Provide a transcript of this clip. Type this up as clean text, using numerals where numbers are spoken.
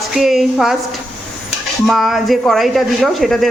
আজকে এই ফার্স্ট মা যে কড়াইটা দিল সেটাতে।